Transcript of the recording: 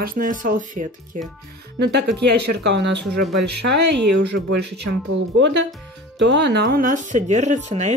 Бумажные салфетки. Но так как ящерка у нас уже большая, ей уже больше чем полгода, то она у нас содержится на